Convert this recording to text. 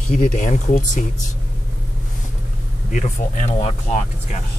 Heated and cooled seats. Beautiful analog clock. It's got